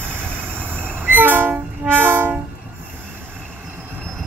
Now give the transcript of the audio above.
(no speech)